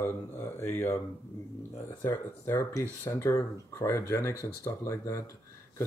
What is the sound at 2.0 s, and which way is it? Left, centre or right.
Speech, left.